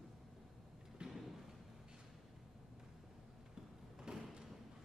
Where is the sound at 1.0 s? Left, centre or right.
Right.